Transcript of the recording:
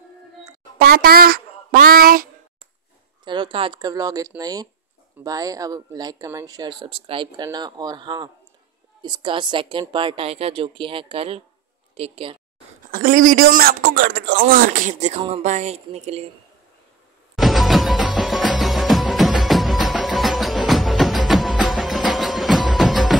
Tata bye. चलो तो आज का व्लॉग इतना ही, बाय। अब like comment share subscribe करना, और हाँ इसका सेकंड पार्ट आएगा जो कि है कल। Take care. अगली वीडियो में आपको घर दिखाऊंगा और खेत दिखाऊंगा। बाय इतने के लिए।